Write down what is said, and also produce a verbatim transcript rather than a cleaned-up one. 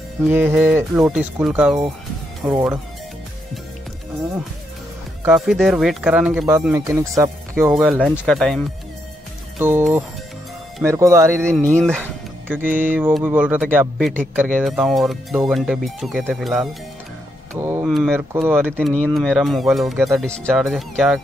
ये है लोटी स्कूल का वो रोड। काफ़ी देर वेट कराने के बाद मैकेनिक साहब के हो गया लंच का टाइम। तो मेरे को तो आ रही थी नींद, क्योंकि वो भी बोल रहे थे कि अब भी ठीक करके देता हूँ, और दो घंटे बीत चुके थे फ़िलहाल। तो मेरे को तो आ रही थी नींद, मेरा मोबाइल हो गया था डिस्चार्ज। क्या।